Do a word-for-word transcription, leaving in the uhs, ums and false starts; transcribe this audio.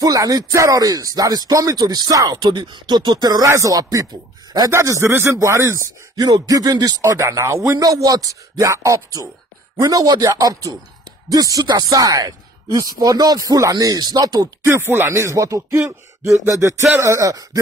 Fulani terrorists that is coming to the south to, the, to, to terrorize our people. And that is the reason Buhari is, you know, giving this order now. We know what they are up to. We know what they are up to. This shoot aside is for not Fulanis, not to kill Fulanis, but to kill the, the, the, terror, uh, the